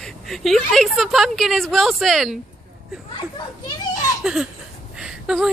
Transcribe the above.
He thinks the pumpkin is Wilson. Michael, give me it! Oh my.